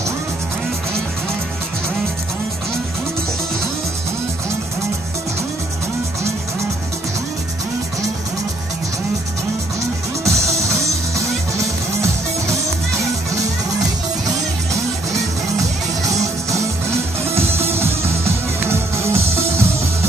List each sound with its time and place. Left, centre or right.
10.2 s music: right
17.4 s music: right